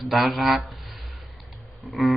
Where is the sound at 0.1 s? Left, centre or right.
Centre.